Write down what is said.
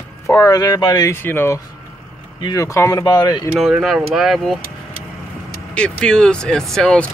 As far as everybody's, you know, usual comment about it, you know, they're not reliable. It feels and sounds